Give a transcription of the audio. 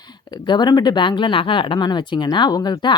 Government பேங்க்கில் நகை அடமானம் வச்சிங்கன்னா உங்கள்கிட்ட.